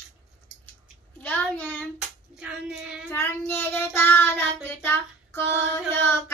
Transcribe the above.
じゃあね。じゃあね。チャンネル登録と高評価。